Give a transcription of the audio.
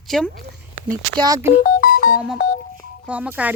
నిత్యం నిత్యాగ్ని హోమ.